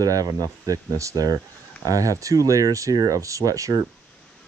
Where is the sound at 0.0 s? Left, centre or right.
Right.